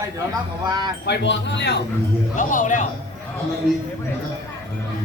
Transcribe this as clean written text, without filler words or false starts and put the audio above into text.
เดี๋ยวเราก็ว่า คอยบอกเขาแล้ว เขาบอกแล้ว บารมีนะครับ